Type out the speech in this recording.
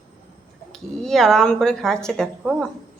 কি আরাম করে খাচ্ছে দেখো।